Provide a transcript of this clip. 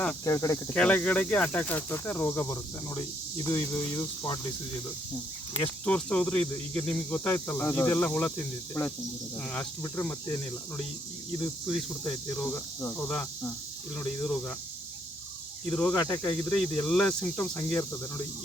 ಕೆಳಗಡೆ ಕಟ್ಟುತ್ತೆ. ಕೆಳಗಡೆಗೆ ಅಟ್ಯಾಕ್ ಆಗ್ತತೆ, ರೋಗ ಬರುತ್ತೆ. ನೋಡಿ, ಇದು ಇದು ಇದು ಸ್ಪಾಟ್ ಡಿಸೀಸ್ ಇದು. ಎಷ್ಟು ವರ್ಷ ಹೋದ್ರು ಇದು ಈಗ ನಿಮ್ಗೆ ಗೊತ್ತಾಯ್ತಲ್ಲ, ಇದೆಲ್ಲ ಹುಳ ತಿಂದೈತೆ. ಹುಳ ತಿಂದಿರೋದು. ಅಷ್ಟು ಬಿಟ್ರೆ ಮತ್ತೇನಿಲ್ಲ. ನೋಡಿ, ಇದು ತುದಿ ಸುಡ್ತೈತೆ ರೋಗ, ಹೌದಾ? ಇಲ್ಲಿ ನೋಡಿ, ಇದು ರೋಗ. ಇದು ರೋಗ ಅಟ್ಯಾಕ್ ಆಗಿದ್ರೆ ಇದು ಎಲ್ಲ ಸಿಂಪ್ಟಮ್ಸ್ ಹಂಗೆ ಇರ್ತದೆ ನೋಡಿ.